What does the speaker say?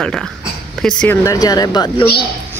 रहा, फिर से अंदर जा रहा है बादलों में।